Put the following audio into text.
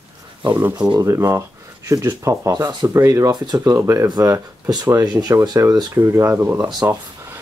Open up a little bit more. Should just pop off. So that's the breather off. It took a little bit of persuasion, shall we say, with a screwdriver, but that's off.